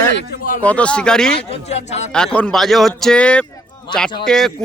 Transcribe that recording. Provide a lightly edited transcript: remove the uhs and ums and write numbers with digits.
কত শিকারি। এখন বাজে হচ্ছে 4টে।